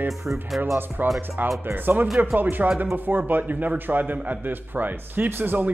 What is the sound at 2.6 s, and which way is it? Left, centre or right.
Speech, right.